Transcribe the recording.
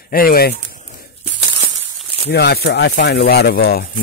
Anyway, you know, I find a lot of